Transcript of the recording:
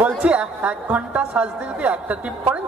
বলছি এক ঘন্টা সাজতে যদি একটা টিপ পড়েন।